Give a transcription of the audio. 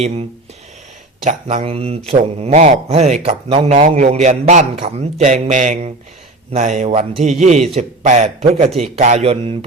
ม จะนำส่งมอบให้กับน้องๆโรงเรียนบ้านขำแจงแมง ในวันที่ 28 พฤศจิกายน